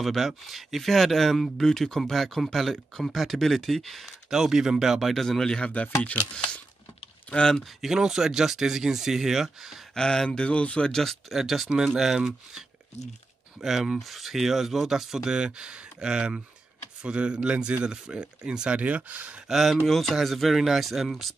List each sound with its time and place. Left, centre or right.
0.0 s speech: centre
4.3 s speech: centre
5.1 s speech: centre
7.2 s speech: left
7.6 s speech: centre
9.9 s speech: centre
10.9 s speech: centre
11.2 s speech: centre
13.6 s speech: centre
15.3 s speech: right
18.8 s speech: right
19.4 s speech: centre
19.9 s speech: centre